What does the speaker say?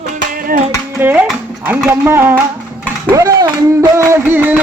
வேளையிலே அங்கம்மா ஒரு அந்த.